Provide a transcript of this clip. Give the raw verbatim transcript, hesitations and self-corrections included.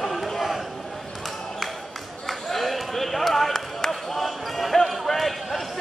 Good, good, all right. Help one. Help, Greg.